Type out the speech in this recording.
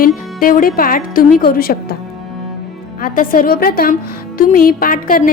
तेवढे पाठ तुम्ही करू शकता. आता सर्वप्रथम तुम्ही पाठ करण्याची.